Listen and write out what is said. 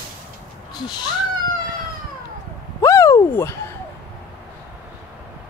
Woo!